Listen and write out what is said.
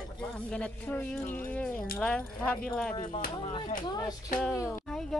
I'm gonna tour you here in Hobby Lobby. Let's go. Hi guys.